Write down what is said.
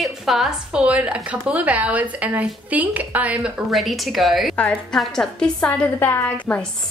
Fast forward a couple of hours and I think I'm ready to go. I've packed up this side of the bag, my